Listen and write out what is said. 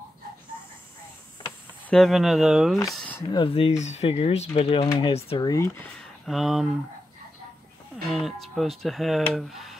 7 of these figures, but it only has 3. And it's supposed to have